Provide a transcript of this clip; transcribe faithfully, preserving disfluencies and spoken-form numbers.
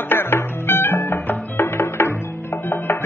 Terra.